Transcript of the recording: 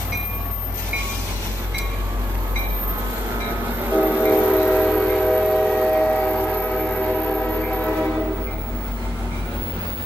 (no speech)